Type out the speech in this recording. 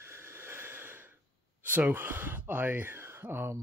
So I